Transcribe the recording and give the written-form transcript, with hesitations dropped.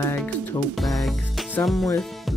Bags, tote bags, some with